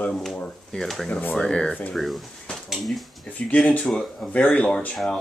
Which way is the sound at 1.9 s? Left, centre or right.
Centre.